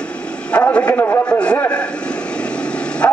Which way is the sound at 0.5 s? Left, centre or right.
Centre.